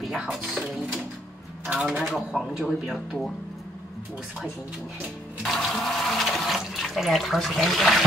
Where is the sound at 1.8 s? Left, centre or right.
Centre.